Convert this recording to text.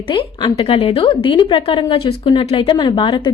అయితే అంతగా లేదు. దీని ప్రకారంగా చూసుకున్నట్లయితే మన భారత